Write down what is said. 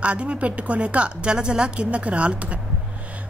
అదిమి పెట్టుకోలేక జలజల కిందకు రాలుతున్నాయి.